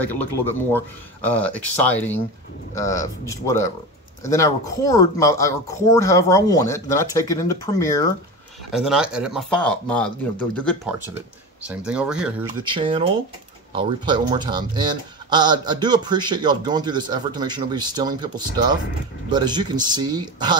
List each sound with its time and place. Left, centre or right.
0.0 s speech: centre
8.7 s speech: centre
12.6 s speech: centre